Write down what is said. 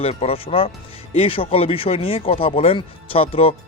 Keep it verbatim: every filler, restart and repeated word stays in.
পড়াশোনা, এই সকল বিষয় নিয়ে কথা বলেন ছাত্র।